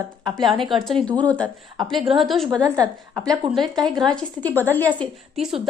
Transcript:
आपल्या अनेक अडचणी दूर होतात, आपले ग्रहदोष बदलतात, आपल्या कुंडलीत काही ग्रहाची स्थिती बदलली असेल ती सुद्धा.